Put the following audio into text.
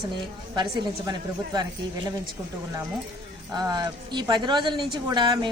పరిశీలించమని ప్రభుత్వానికి విన్నవించుకుంటూ ఉన్నాము. ఈ 10 రోజుల నుంచి కూడా మేము.